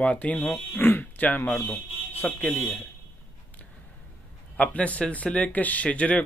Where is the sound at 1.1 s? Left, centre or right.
Left.